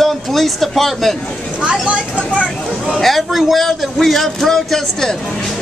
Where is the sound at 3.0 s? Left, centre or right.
Centre.